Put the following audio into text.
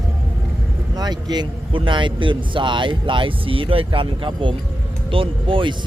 นายเก่งคุณนายตื่นสายหลายสีด้วยกันครับผม ต้นโป้ย